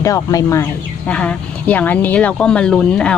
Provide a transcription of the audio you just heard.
ดอกใหม่ๆนะคะ อย่างอันนี้เราก็มาลุ้นเอา